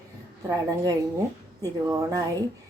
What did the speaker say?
ഉത്രാടം കഴിഞ്ഞ് തിരുവോണമായി.